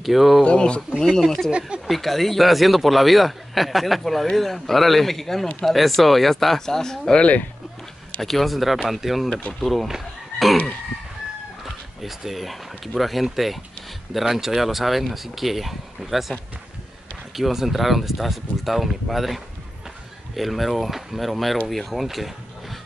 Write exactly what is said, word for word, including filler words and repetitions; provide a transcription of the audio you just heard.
¿Qué hubo? Estamos comiendo nuestro picadillo. Estás haciendo por la vida. Haciendo por la vida. Órale. Mexicano. Dale. Eso, ya está. Sas. Órale. Aquí vamos a entrar al panteón de Poturo. Este, aquí pura gente de rancho, ya lo saben, así que, mi raza, aquí vamos a entrar donde está sepultado mi padre, el mero, mero, mero viejón que